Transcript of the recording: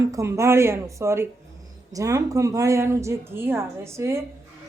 ખંભાળિયાનું, sorry, જામ ખંભાળિયાનું જે ઘી આવે છે.